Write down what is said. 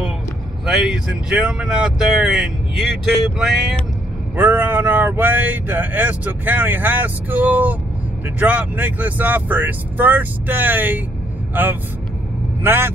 Ladies and gentlemen out there in YouTube land, we're on our way to Estill County High School to drop Nicholas off for his first day of 9th